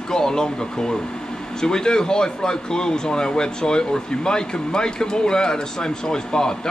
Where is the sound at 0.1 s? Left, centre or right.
Centre.